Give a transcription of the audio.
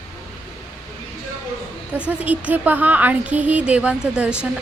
तसंच इथे पहा आणखीही देवांचं दर्शन.